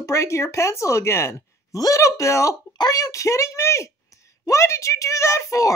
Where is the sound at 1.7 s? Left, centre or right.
Left.